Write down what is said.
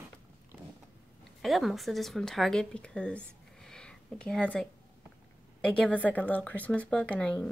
I got most of this from Target because like it has like, they give us like a little Christmas book, and I